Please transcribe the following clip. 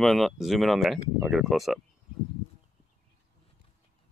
Zoom in on the, I'll get a close up.